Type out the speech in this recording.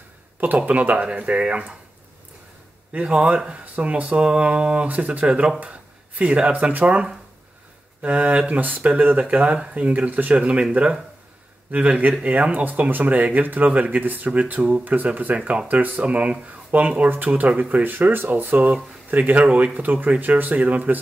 På toppen av der det igjen. Vi har, som også siste tredropp, fire Abzan Charm. Et must-spell i det dekket her. Ingen grunn til å kjøre noe mindre. Du velger én, og kommer som regel til å velge distribute 2 pluss 1 pluss 1 counters among one or two target creatures. Altså trigge heroic på to creatures og gi dem en pluss.